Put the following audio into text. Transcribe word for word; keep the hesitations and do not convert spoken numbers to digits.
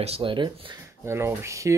Later. And then over here.